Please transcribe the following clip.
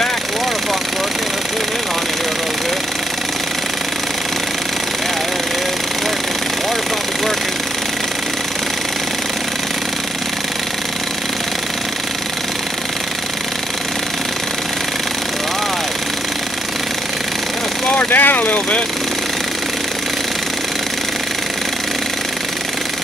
Back, the water pump working. Let's zoom in on it here a little bit. Yeah, there it is. It's working. Water pump is working. All right. I'm gonna slow her down a little bit.